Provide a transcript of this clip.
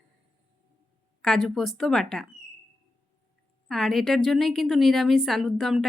কাজু পোস্ত বাটা। আর এটার জন্যই কিন্তু নিরামিষ আলুর দমটা।